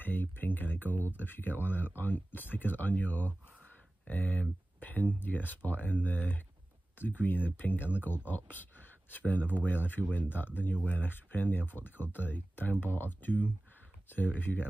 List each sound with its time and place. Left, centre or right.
0.0 s speech: left